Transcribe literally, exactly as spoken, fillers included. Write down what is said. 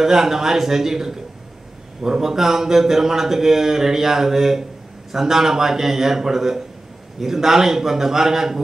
அந்த மாதிரி செஞ்சுக்கிட்டு இருக்கு. ஒரு பக்கம் வந்து திருமணத்துக்கு ரெடி ஆகுது, சந்தான பாக்கியம் ஏற்படுது. இருந்தாலும் இப்போ இந்த பாருங்க.